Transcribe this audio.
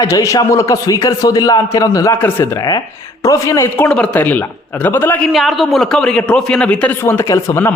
ಜೈಶಾ ಮೂಲಕ ಸ್ವೀಕರಿಸೋದಿಲ್ಲ ಅಂತ ಏನಾದ್ರು ನಿರಾಕರಿಸಿದ್ರೆ ಟ್ರೋಫಿಯನ್ನು ಎತ್ಕೊಂಡು ಬರ್ತಾ ಇರಲಿಲ್ಲ. ಅದರ ಬದಲಾಗಿ ಇನ್ಯಾರ್ದೋ ಮೂಲಕ ಅವರಿಗೆ ಟ್ರೋಫಿಯನ್ನು ವಿತರಿಸುವಂತ ಕೆಲಸವನ್ನ.